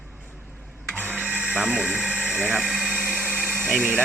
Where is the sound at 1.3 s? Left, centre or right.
Centre.